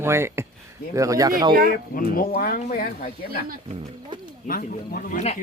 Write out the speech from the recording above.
ห้วย เรือเขาอยากเข้า มันวางไม่หันไผเก็บนะ กินสีเหลืองนะ